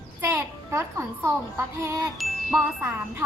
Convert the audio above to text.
7. รถขนส่งประเภทบ3.